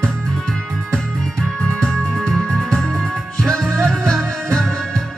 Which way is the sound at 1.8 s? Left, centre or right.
Centre.